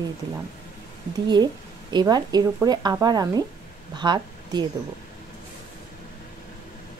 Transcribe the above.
দিয়ে দিলাম। দিয়ে এবার এর ওপরে আবার আমি ভাত দিয়ে দেবো।